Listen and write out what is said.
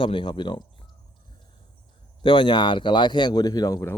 ส่ำนี้ครับพี่น้อง แต่ว่าหญ้าก็หลายแฮงพุ่นเด้พี่น้อง พุ่นนะ